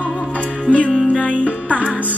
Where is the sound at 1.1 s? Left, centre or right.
Left.